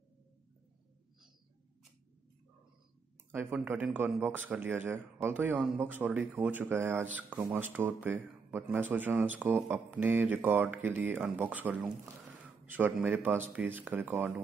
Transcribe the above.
IPhone 13 को unbox कर लिया जाए। ऑल्दो ये अनबॉक्स ऑलरेडी हो चुका है आज क्रोमा स्टोर पे, बट मैं सोच रहा हूँ इसको अपने रिकॉर्ड के लिए अनबॉक्स कर लूँ, सो that मेरे पास भी इसका रिकॉर्ड हो।